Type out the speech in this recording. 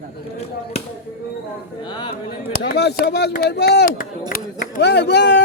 शाबास शाबास वैभव, वैभव.